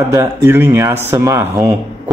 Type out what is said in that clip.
E linhaça marrom.